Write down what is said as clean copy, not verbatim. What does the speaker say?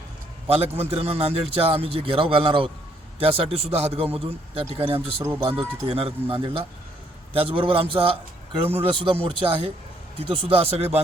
पालकमंत्र्यांना नांदेडच्या आम्ही जे घेराव घालणार आहोत त्यासाठी सुद्धा हदगावमधून त्या ठिकाणी आमचे सर्व बांधव तिथे येणार आहेत नांदेडला. त्याचबरोबर आमचा कळमनुरीला सुद्धा मोर्चा आहे, तिथंसुद्धा सगळे बांधव.